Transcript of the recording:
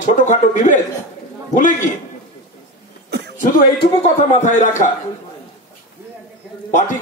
ছোটখাটো বিভেদ ভুলে গিয়ে শুধু এইটুকু কথা মাথায় রাখা, পার্টি।